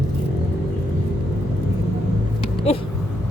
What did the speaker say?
Oh.